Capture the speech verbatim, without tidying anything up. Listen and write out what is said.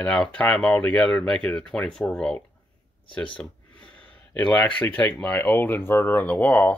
And I'll tie them all together and make it a twenty-four volt system. It'll actually take my old inverter on the wall.